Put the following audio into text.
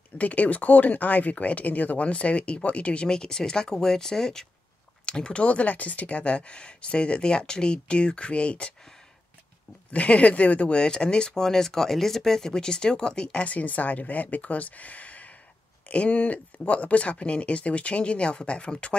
It was called an IvoryGrid in the other one. So what you do is you make it so it's like a word search. You put all the letters together so that they actually do create the words. And this one has got Elizabeth, which has still got the S inside of it, because in what was happening is they was changing the alphabet from